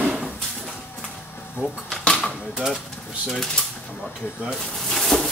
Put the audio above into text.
Book, don't need that. Receipt, I might keep that.